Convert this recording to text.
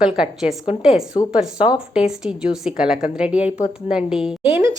Cut చేసుకుంటే super soft tasty juicy kalakand ready అయిపోతుందండి. నేను.